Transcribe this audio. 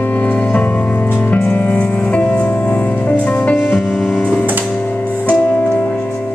(no speech)